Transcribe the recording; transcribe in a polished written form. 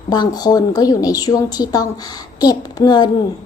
บางคนก็อยู่ในช่วงที่ต้องเก็บเงิน